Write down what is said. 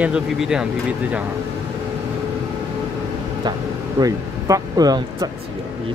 念珠 PB 电厂 PB 自强啊，赞瑞邦二站起啊！